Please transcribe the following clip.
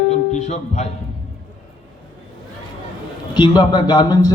একজন কৃষক ভাই কিংবা আপনার গার্মেন্টসের।